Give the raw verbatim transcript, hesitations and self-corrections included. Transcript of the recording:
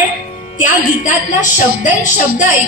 त्या गीतातला शब्द शब्द.